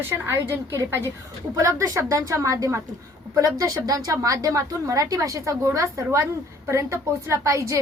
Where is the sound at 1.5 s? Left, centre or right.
Right.